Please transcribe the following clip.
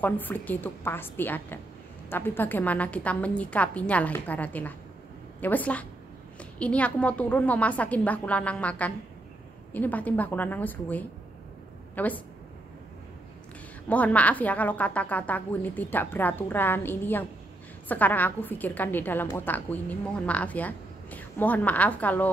Konflik itu pasti ada. Tapi bagaimana kita menyikapinya lah ibaratnya lah. Ya wes lah. Ini aku mau turun, mau masakin Mbahku Lanang makan. Ini pasti Mbahku Lanang wes luwe. Ya wes. Mohon maaf ya kalau kata-kataku ini tidak beraturan. Ini yang sekarang aku pikirkan di dalam otakku ini. Mohon maaf ya. Mohon maaf kalau.